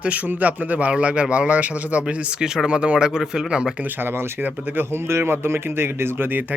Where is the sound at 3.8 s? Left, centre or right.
Right.